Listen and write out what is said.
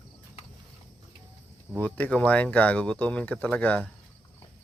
Buti kumain ka, gugutumin ka talaga.